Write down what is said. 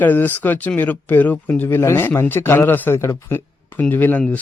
ఇక్కడ చూసుకోవచ్చు మీరు పెరు పుంజుబిల్లని, మంచి కలర్ వస్తుంది ఇక్కడ పుంజుబిల్లని.